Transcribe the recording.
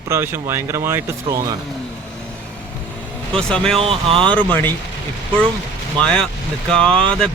ഇപ്രാവശ്യം ഭയങ്കരമായിട്ട് സ്ട്രോങ് ആണ്. ഇപ്പോൾ സമയം 6 മണി. ഇപ്പോഴും മഴ നിൽക്കാതെ.